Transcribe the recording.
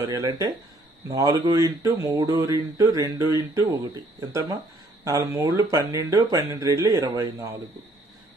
అంటే 4 into 3 into 2 into 1 ఎంతమ్మా? 4 3 12, 12 2 24.